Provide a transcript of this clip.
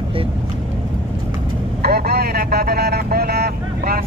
Boboy nagdadala ng bola. Pass.